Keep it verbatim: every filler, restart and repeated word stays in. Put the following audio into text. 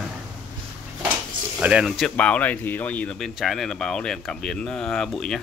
Ở đèn đằng trước báo này thì các bạn nhìn ở bên trái này là báo đèn cảm biến bụi nhé.